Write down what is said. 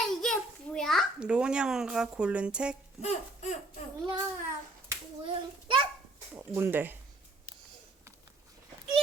이게 뭐야? 로운이 형아가 고른 책? 응. 운영아, 고른 책? 뭔데?